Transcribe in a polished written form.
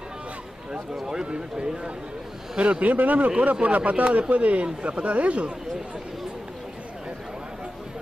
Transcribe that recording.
Pero el primer penal me lo cobra por la patada después de la patada de ellos.